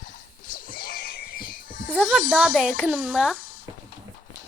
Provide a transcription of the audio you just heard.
Bu sefer daha da yakınımda.